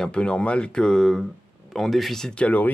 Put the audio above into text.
Un peu normal que en déficit calorique,